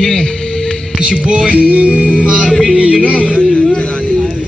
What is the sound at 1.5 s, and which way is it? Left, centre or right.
Music, right.